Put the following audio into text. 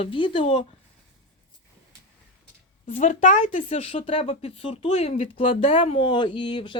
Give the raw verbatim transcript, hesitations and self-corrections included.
Відео. Звертайтеся, що треба, підсортуємо, відкладемо і вже.